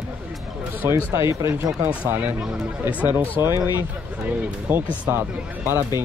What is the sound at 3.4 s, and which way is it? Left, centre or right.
Speech, right.